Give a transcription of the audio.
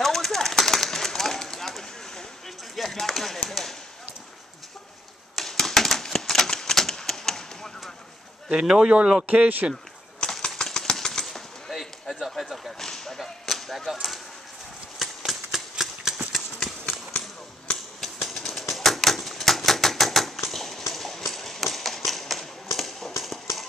Hell was that? Yeah, he's in the head. They know your location. Hey, heads up, guys. Back up. Back up.